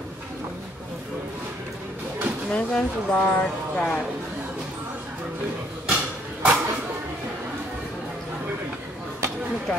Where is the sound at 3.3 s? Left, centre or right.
Left.